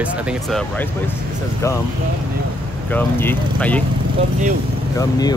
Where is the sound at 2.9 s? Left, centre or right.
Centre.